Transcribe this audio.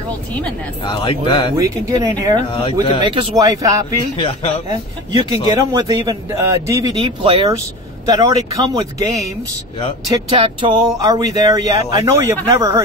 Your whole team in this. I like that. We can get in here. We can make his wife happy. Yeah. You can get them with even DVD players that already come with games. Yep. Tic-tac-toe, Are We There Yet? I know you've never heard.